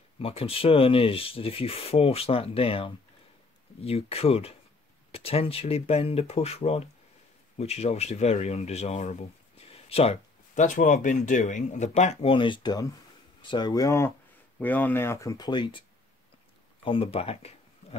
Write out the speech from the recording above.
My concern is that if you force that down, you could potentially bend a push rod, which is obviously very undesirable. So that's what I've been doing. The back one is done, so we are now complete on the back.